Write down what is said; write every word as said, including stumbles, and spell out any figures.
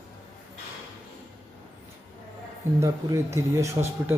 इंदापूर येथील यश हॉस्पिटल.